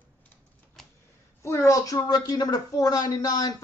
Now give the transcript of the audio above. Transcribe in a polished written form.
Fleer Ultra Rookie number to 499.